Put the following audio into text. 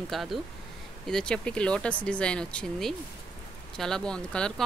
కాదు. ఇది వచ్చేప్పటికి లోటస్ డిజైన్ వచ్చింది, చాలా బాగుంది కలర్.